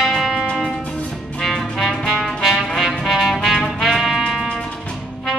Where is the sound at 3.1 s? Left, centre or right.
Centre.